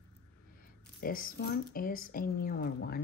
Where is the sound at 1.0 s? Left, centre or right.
Left.